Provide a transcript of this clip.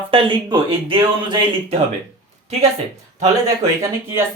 লিখবো এই দেহ অনুযায়ী লিখতে হবে, ঠিক আছে? তাহলে দেখো এখানে কি আছে।